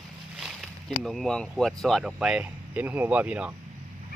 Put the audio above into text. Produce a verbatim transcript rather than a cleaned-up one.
กินบักม่วงขวดสอดออกไป เห็นหัวบ่พี่น้อง